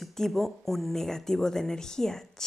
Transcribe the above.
Positivo o negativo de energía.